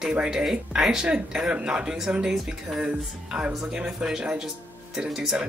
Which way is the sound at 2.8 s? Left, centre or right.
Right.